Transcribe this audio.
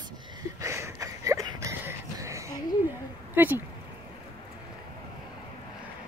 Fishy.